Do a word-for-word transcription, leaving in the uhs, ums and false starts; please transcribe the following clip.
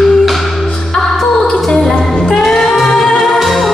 Ah, pour quitter la terre.